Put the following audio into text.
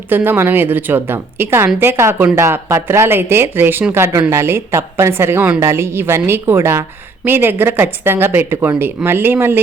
మనం ఎదురు చూద్దాం. ఇక అంతేకాకుండా పత్రాలైతే రేషన్ కార్డు ఉండాలి, తప్పనిసరిగా ఉండాలి. ఇవన్నీ కూడా మీ దగ్గర ఖచ్చితంగా పెట్టుకోండి. మళ్ళీ మళ్ళీ.